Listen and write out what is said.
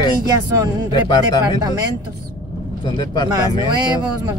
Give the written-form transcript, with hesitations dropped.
Aquí ya son departamentos. Son departamentos. Más nuevos, mejor.